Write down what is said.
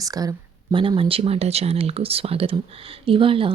నమస్కారం. మన మంచి మాట ఛానల్కు స్వాగతం. ఇవాళ.